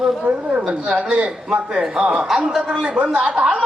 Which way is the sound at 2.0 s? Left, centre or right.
Centre.